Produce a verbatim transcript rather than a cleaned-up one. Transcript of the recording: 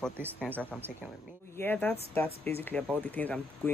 For these things that I'm taking with me. Yeah, that's that's basically about the things I'm going.